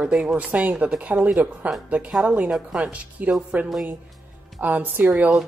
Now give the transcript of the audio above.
They were saying that the Catalina Crunch keto-friendly cereal.